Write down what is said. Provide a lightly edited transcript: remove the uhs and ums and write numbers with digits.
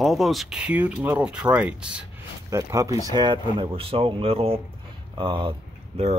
All those cute little traits that puppies had when they were so little, their